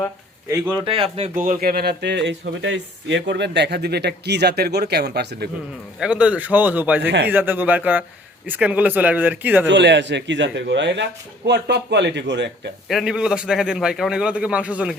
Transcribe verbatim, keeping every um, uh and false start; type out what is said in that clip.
এই গরুটাই আপনি গুগল ক্যামেরাতে এই ছবিটাই ইয়ে করবেন, দেখা দিবে এটা কি জাতের গরু, কেমন পার্সেন্টের গরু। হুম, এখন তো সহজ উপায় যে কি জাতের গরু বার করা, স্ক্যান করলে চলে আসবে যে কি জাতের চলে আসে কি জাতের গরু। এটা টপ কোয়ালিটি গরু একটা। এটা নিপিলগুলো দর্শক দেখা দিন ভাই, কারণ এগুলো তো মাংসের জন্য।